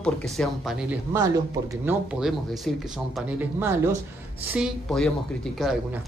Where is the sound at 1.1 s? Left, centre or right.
Centre.